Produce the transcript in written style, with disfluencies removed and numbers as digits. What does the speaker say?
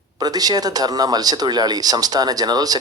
പ്രതിഷേധ ധർണ മത്സ്യത്തൊഴിലാളി സംസ്ഥാന ജനറൽ.